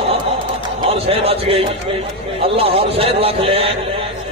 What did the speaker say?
ہر شے بچ گئی، اللہ ہر شے رکھ لیا۔